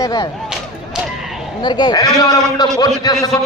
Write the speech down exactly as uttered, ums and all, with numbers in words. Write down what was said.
ముందరికి. ఎనిమిదవ రౌండ్ పూర్తి చేసుకున్న.